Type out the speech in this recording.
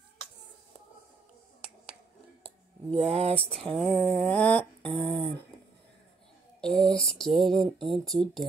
Last time. It's getting into the.